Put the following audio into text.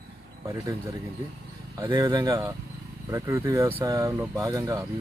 పర్యటన జరిగింది. అదేవిధంగా ప్రకృతి వ్యవసాయంలో భాగంగా.